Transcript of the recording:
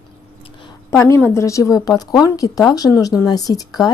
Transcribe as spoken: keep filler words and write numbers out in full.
Помимо дрожжевой подкормки также нужно вносить калий.